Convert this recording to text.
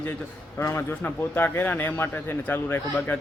જાય તો થોડામાં જોશના પોતા કર્યા ને એ માટે થઈને ચાલુ રાખ્યું. બાકી.